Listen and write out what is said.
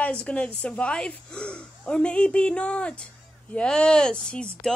Is gonna survive? Or maybe not. Yes, he's done.